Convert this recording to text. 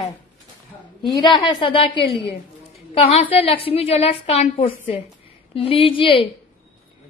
हीरा है सदा के लिए। कहाँ से? लक्ष्मी ज्वेलर्स कानपुर से। लीजिए।